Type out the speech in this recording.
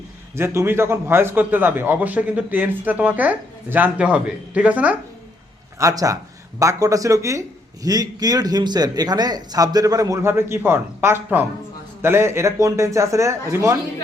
যে তুমি যখন ভয়েস করতে যাবে, অবশ্যই কিন্তু টেন্সটা তোমাকে জানতে হবে, ঠিক আছে না? আচ্ছা, বাক্যটা ছিল কি? He killed himself. এখানে সাবজেক্টের পরে মূল ভার্বের কি form? Past form. তাহলে এটা কোন টেন্সে আছে রে রিমন?